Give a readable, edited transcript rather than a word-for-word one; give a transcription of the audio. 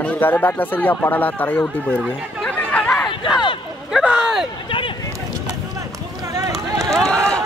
பண்ணியிருக்காரு. பேட்டில் சரியாக படலை, தரையை ஒட்டி போயிருக்கு.